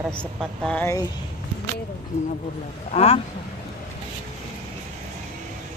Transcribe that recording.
Para sa patay. Mga bulak. Ah?